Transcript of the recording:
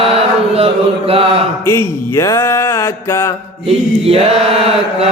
জবর কা। ইয়াকা। ইয়াকা।